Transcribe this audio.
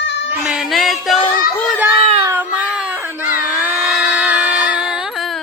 मैंने तो खुदा माना।